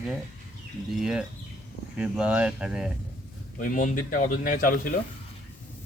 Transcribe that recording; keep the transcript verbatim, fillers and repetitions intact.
দিয়ে শিব বাবা এখানে আছে। ওই মন্দিরটা কতদিন আগে চালু ছিল?